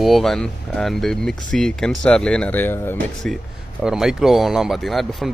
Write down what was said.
Oven and mixie, கென்ஸ்டார்லேயே நிறைய mixie, அப்புறம் micro ஓவன்லாம் பார்த்தீங்கன்னா டிஃப்ரெண்ட்.